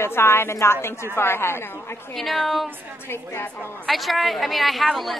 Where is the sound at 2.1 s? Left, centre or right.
Centre.